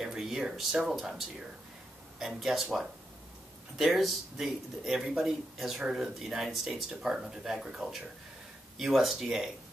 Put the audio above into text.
Every year, several times a year. And guess what? Everybody has heard of the United States Department of Agriculture, USDA.